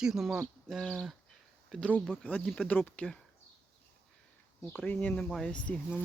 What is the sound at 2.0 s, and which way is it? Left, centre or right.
Speech, centre.